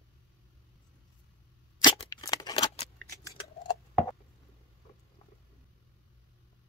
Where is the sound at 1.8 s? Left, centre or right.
Centre.